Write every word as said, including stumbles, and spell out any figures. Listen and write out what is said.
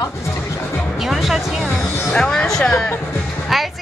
I'll just take a shot. You want a shot too? I want a shot. I have to.